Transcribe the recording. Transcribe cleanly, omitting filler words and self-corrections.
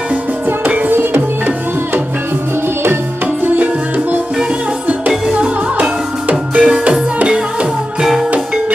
Janji klirane sliramu prasetyo.